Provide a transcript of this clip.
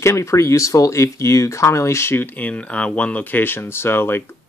It can be pretty useful if you commonly shoot in one location. So like